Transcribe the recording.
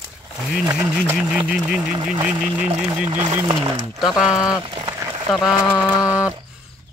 Jin jin jin jin jin jin jin jin jin jin jin jin jin jin jin jin. Tatat tatat.